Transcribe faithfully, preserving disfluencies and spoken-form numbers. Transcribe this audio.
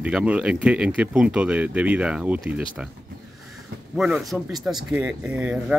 Digamos, ¿en qué, en qué punto de, de vida útil está? Bueno, son pistas que eh,